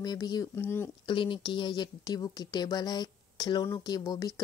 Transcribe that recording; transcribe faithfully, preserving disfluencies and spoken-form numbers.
में भी क्लीनिंग की है। ये टीबू की टेबल है खिलौनों की, वो भी।